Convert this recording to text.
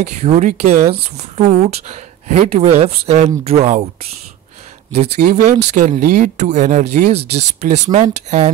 Hurricanes, floods, heat waves, and droughts. These events can lead to energy's displacement and